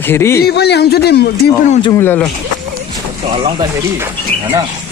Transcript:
तिमी पनि आउँछ, तिमी पनि आउँछ मुला। ल। हल्लाउँदाखेरि होइन।